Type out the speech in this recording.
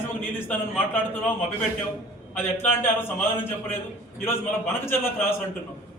నీళ్ళు ఇస్తానని మాట్లాడుతున్నావు, మభ్యపెట్టావు. అది ఎట్లా అంటే ఆ రోజు సమాధానం చెప్పలేదు. ఈరోజు మనం బనకచర్ల క్రాస్ అంటున్నాం.